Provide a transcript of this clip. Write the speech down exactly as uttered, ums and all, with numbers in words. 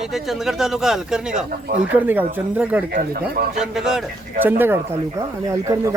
इथे चंदगड तालुका, हलकर्णी गाव. अलकर्णी गाव, चंद्रगड तालुका. चंदगड. चंदगड तालुका आणि अलकर्णी.